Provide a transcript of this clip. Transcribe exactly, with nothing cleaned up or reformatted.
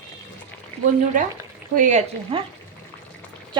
বন্ধুরা, হয়ে গেছে। হ্যাঁ।